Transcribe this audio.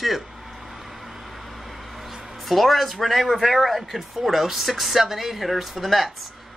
2. Flores, Rene Rivera, and Conforto, 6, 7, 8 hitters for the Mets.